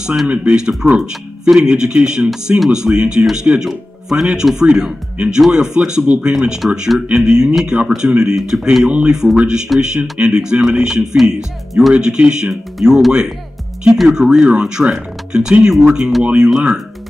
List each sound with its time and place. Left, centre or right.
0.0 s speech: centre
11.1 s music: centre
11.9 s speech: centre